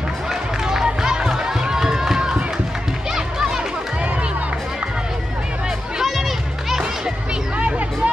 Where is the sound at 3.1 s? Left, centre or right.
Centre.